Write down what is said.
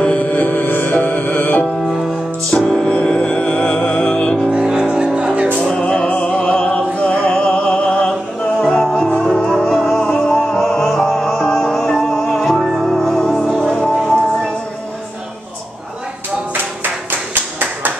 Chill of the night.